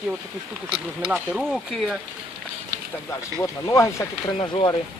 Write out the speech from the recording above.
Є от такі штуки, щоб розминати руки і так далі. От на ноги всякі тренажери.